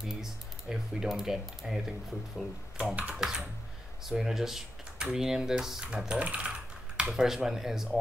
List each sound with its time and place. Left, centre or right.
0.0 s speech: centre
3.0 s speech: centre
4.0 s speech: centre
7.1 s speech: centre